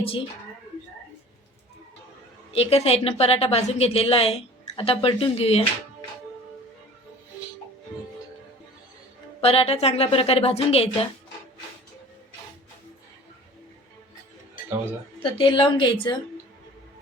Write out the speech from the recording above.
एका साईडनं पराठा भाजून घेतलेला आहे. आता पलटून घेऊया. पराठा चांगल्या प्रकारे भाजून घ्यायचा. तर तेल लावून घ्यायचं.